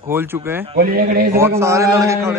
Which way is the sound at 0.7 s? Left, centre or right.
Right.